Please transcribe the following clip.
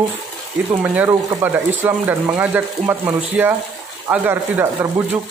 Itu menyeru kepada Islam dan mengajak umat manusia agar tidak terbujuk.